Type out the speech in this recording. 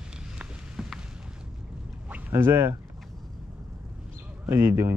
Isaiah, what are you doing?